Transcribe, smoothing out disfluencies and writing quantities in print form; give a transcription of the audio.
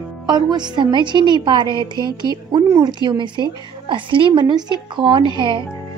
और वो समझ ही नहीं पा रहे थे कि उन मूर्तियों में से असली मनुष्य कौन है।